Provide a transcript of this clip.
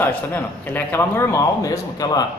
tá vendo? Ela é aquela normal mesmo, aquela